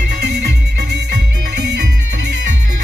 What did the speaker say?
(no speech)